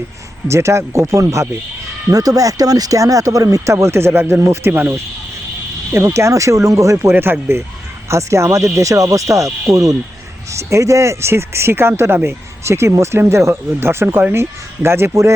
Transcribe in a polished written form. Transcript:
যেটা গোপনভাবে। নতুবা একটা মানুষ কেন এত বড় মিথ্যা বলতে যাবে, একজন মুফতি মানুষ, এবং কেন সে উলঙ্গ হয়ে পড়ে থাকবে? আজকে আমাদের দেশের অবস্থা করুণ। এই যে শ্রীকান্ত নামে, সে কি মুসলিমদের ধর্ষণ করেনি গাজীপুরে?